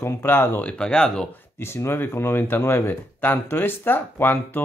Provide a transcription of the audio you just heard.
Comprado y pagado 19,99 tanto esta cuanto.